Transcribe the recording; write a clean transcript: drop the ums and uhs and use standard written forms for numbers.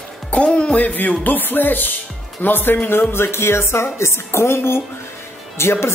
Com o review do Flash, nós terminamos aqui esse combo de apresentação.